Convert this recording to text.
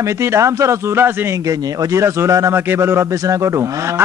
Miti dhaamsa Rasuulaa isin hin geenye, hojii Rasuulaa nama qeebalu Rabbi isina godhu.